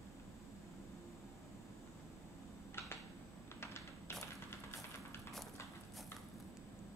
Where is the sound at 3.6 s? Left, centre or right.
Left.